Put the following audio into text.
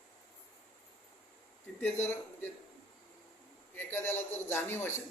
तिथे जर म्हणजे एखाद्याला जर जाणीव असेल.